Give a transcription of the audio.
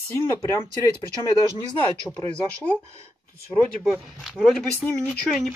Сильно прям тереть. Причем я даже не знаю, что произошло. То есть вроде бы с ними ничего и не